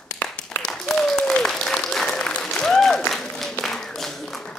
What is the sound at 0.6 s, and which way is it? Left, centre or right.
Applause, centre.